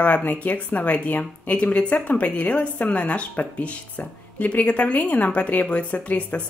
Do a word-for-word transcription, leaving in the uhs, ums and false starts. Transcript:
Шоколадный кекс на воде. Этим рецептом поделилась со мной наша подписчица. Для приготовления нам потребуется триста.